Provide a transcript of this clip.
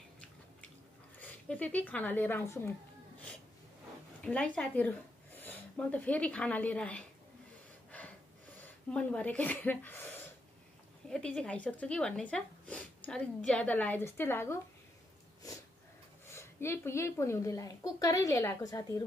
यति यति खाना लिएर आउँछु म। ल है साथीहरू, मैले त फेरि खाना लिएर आएँ, मन भरेकै थिएन। यति चाहिँ खाइसक्छु कि भन्ने छ, अलिक ज्यादा लाए जस्तै लाग्यो। यही पुन्युले लाएँ, कुकरै लिएर आएको साथीहरू।